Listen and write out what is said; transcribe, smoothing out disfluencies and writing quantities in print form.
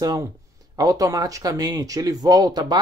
Automaticamente ele volta.